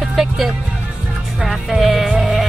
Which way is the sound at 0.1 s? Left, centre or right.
Centre.